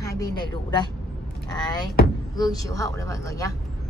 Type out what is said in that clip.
Hai bên đầy đủ đây. Đấy, gương chiếu hậu đây mọi người nhá.